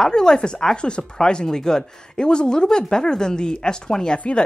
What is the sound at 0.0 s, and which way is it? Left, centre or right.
A woman's voice, centre.